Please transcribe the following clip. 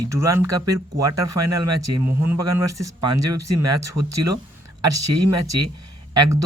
Durand কাপের quarter final ম্যাচে Mohun Bagan versus Punjab FC match হচ্ছিল, আর সেই ম্যাচে একদম।